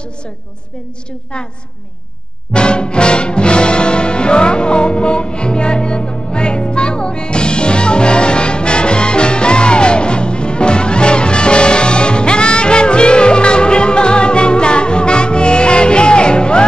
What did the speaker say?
Circle spins too fast for me. Your whole Bohemia is a place to be. And I get too hungry for dinner at 8.